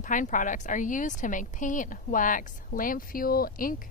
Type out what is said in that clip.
Pine products are used to make paint, wax, lamp fuel, ink,